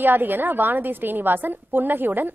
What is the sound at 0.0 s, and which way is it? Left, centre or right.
A woman's voice, right.